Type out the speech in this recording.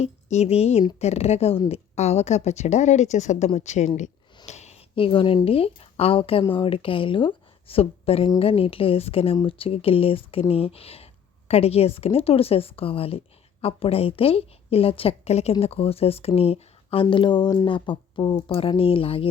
ఇది ఇంత ఎర్రగా ఉంది. ఆవకాయ పచ్చడి రెడీ చేసేద్దాం వచ్చేయండి. ఇగోనండి ఆవకాయ మామిడికాయలు శుభ్రంగా నీటిలో వేసుకుని ముచ్చుకు గిల్లేసుకుని కడిగేసుకుని తుడిసేసుకోవాలి. అప్పుడైతే ఇలా చెక్కల కింద కోసేసుకుని అందులో ఉన్న పప్పు పొరని లాగే.